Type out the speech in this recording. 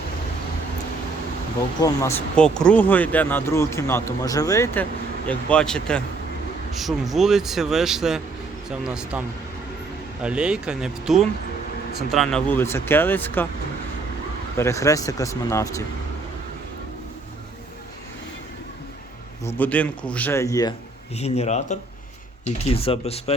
Балкон у нас по кругу йде, на другу кімнату може вийти. Як бачите, шум вулиці вийшли. Це у нас там алейка, Нептун, центральна вулиця Келецька, перехрестя космонавтів. В будинку вже є генератор, який забезпечує.